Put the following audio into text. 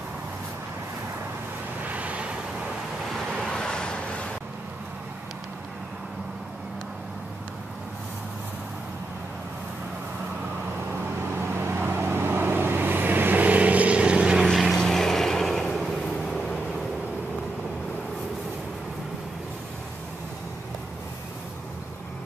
(no speech)